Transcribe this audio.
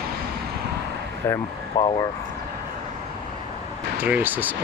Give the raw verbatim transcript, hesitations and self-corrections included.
M-Power. Traces.